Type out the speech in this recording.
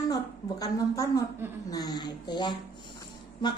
Bukan mempanut. Nah, itu ya.